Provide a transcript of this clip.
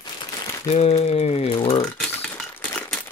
Yay, it works.